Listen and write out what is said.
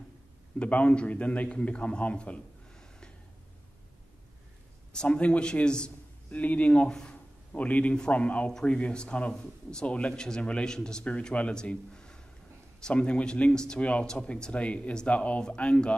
the boundary, then they can become harmful. Something which is leading off or leading from our previous kind of sort of lectures in relation to spirituality, something which links to our topic today is that of anger.